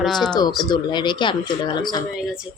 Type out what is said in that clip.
তো ওকে দোলনায় রেখে আমি চলে গেলাম। হয়ে গেছে।